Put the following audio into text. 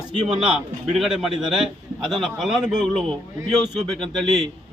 ಸ್ಕೀಮನ್ನು ಬಿಡುಗಡೆ ಮಾಡಿದ್ದಾರೆ. ಅದನ್ನು ಫಲಾನುಭವಿಗಳು ಉಪಯೋಗಿಸ್ಕೋಬೇಕಂತೇಳಿ.